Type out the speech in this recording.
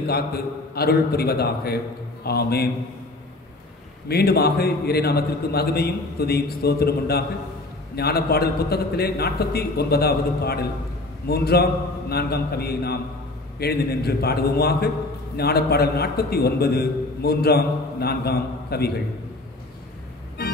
காத்து அருள் புரிவதாக. ஆமென். மீண்டுமாக இறைநாமத்திற்கு மகிமையும் துதியும் ஸ்தோத்திரம் உண்டாக. ஞானப்பாடல் புத்தகத்திலே 49வது பாடல் 3ஆம் 4ஆம் கவியை நாம் எழுந்து நின்று பாடுவோமாக. ஞானப்பாடல் 49 3ஆம் 4ஆம் கவிகள்.